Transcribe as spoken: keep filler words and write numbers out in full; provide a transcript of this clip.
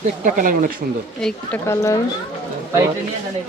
একটা কালার অনেক সুন্দর। একটা কালার।